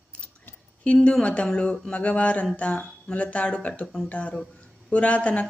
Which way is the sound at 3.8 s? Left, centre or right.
Centre.